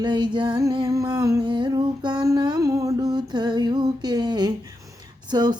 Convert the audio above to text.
લઈ જાને મામેરું કાના મોડું થયું કે. સૌ.